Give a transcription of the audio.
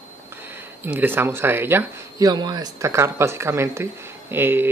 Ingresamos a ella y vamos a destacar básicamente.